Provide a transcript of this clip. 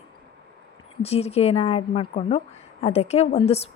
ಜೀರಿಗೆನ add ಮಾಡಿಕೊಂಡು ಅದಕ್ಕೆ ಒಂದು.